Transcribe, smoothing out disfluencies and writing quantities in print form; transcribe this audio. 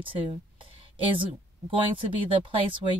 To is going to be the place where